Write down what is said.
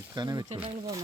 നിൽക്കാനേ പറ്റുള്ളൂ.